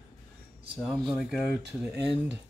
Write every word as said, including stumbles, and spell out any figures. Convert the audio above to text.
So I'm gonna go to the end.